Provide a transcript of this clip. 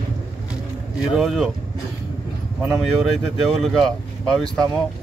ఈరోజు మనం ఎవరైతే దేవుళ్ళుగా భావిస్తామో.